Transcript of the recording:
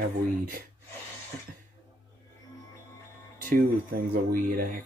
Have weed. Two things of weed, actually.